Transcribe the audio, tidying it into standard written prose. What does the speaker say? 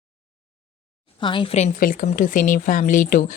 Hi friends, welcome to cine family 2.